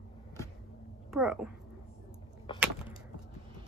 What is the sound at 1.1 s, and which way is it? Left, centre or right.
Speech, centre.